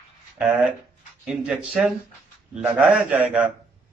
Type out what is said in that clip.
Injection लगाया जाएगा।